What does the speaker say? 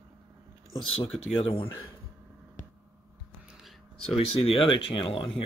Let's look at the other one. So we see the other channel on here.